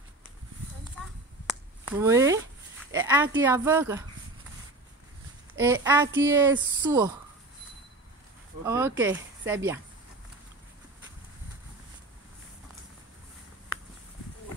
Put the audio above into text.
Comme ça. Oui. Et un qui est aveugle. Et un qui est sourd. Ok, c'est bien.